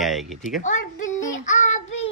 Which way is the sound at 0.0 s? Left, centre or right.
Centre.